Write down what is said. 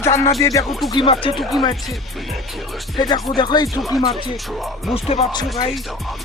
জান্না দিয়ে দেখো টুকি মারছে, টুকি মারছে। এই দেখো দেখো, এই টুকি মারছে, বুঝতে পারছো ভাই?